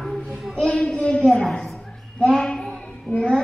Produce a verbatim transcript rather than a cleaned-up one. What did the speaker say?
Things you give us. Then we.